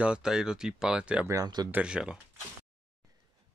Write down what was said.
Dal tady do té palety, aby nám to drželo.